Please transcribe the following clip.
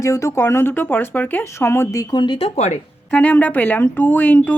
যেহেতু কর্ণ দুটো পরস্পরকে সমদ্বিখণ্ডিত করে। এখানে আমরা পেলাম 2 ইন্টু